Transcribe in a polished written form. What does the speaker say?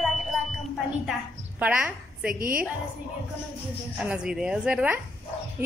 La campanita. Para seguir con los videos, ¿verdad?